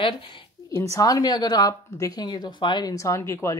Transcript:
इंसान में अगर आप देखेंगे तो फायर इंसान की क्वालिटी।